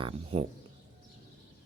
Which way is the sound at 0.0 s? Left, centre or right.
Right.